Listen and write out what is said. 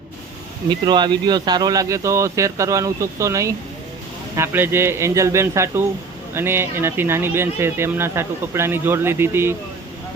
મિત્રો, આ વિડીયો સારો લાગે તો શેર કરવાનું ચૂકશો નહીં. આપણે જે એન્જલબેન સાટું અને એનાથી નાની બેન છે તેમના સાટું કપડાની જોડ લીધી હતી.